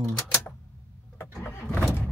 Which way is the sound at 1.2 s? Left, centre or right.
Left.